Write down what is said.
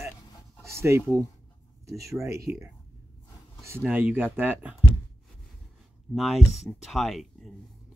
Staple this right here. So now you got that nice and tight and